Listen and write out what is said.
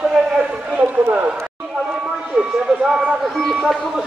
Uit de film vandaan. Alleen meisjes en we zagen daar een goede start van de